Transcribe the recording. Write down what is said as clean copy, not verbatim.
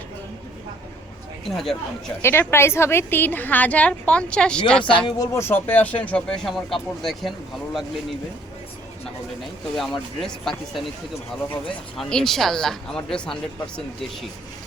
3050। এটার প্রাইস হবে 3050 টাকা। ভিউয়ার্স, আমি বলবো শপে আসেন, শপে এসে আমার কাপড় দেখেন, ভালো লাগলে নিবেন, না হলে নাই। তবে আমার ড্রেস পাকিস্তানি থেকে ভালো হবে 100%। ইনশাআল্লাহ। আমার ড্রেস 100% দেশি।